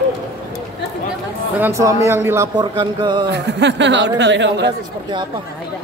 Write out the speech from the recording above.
Dengan suami yang dilaporkan ke Udah ya, Mas. Seperti apa?